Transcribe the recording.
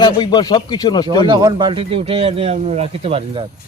বইব, সব কিছু নষ্ট হইব। জল এখন বালতিতে উঠে এনে আমরা রাখিতে পারি না।